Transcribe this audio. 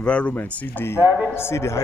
Environment, see the.